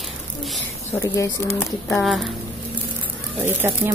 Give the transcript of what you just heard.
Sorry guys, ini kita ikatnya.